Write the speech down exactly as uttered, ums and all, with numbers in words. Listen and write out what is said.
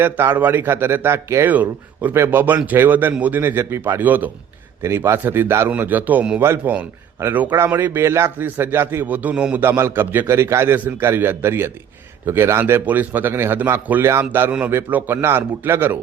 તાડવાડી ખાતે રહેતા કેયુર ઉર્ફે બબન જયવદન મોદીને ઝડપી પાડ્યો હતો. તેની પાસેથી દારૂનો જથ્થો, મોબાઈલ ફોન અને રોકડા મળી બે લાખ ત્રીસ હજારથી વધુનો મુદ્દામાલ કબજે કરી કાયદેસરની કાર્યવાહી હાથ ધરી હતી. જોકે રાંદેર પોલીસ મથકની હદમાં ખુલ્લેઆમ દારૂનો વેપલો કરનાર બુટલેગરો.